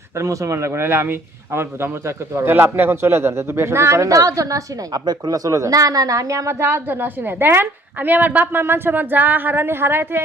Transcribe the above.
তাহলে মুসলমান লাগবে, নাহলে আমি আমার ধর্ম ত্যাগ করতে পারবো না। তাহলে আপনি এখন চলে যান, যেহেতু বিয়ে শাদী করেন না, না, আমি যাওয়ার জন্য আসি নাই। আপনি খুলনা চলে যান। না না না, আমি আমার যাওয়ার জন্য আসি নাই। দেখেন, আমি আমার বাপ মার মান সম্মান যা হারানি হারাইতে।